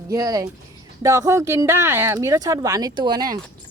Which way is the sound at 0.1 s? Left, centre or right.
Centre.